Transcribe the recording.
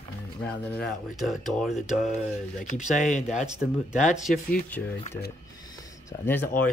And rounding it out with the Dawn of the Dead. I keep saying that's your future right there. So and there's the artist.